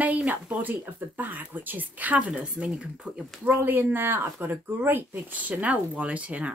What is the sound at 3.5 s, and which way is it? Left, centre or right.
Speech, right.